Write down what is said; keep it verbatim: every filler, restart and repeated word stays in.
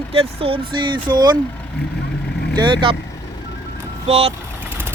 เจ็ดศูนย์สี่ศูนย์ เจอกับ Ford.